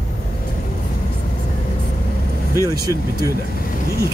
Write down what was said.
Really shouldn't be doing it. You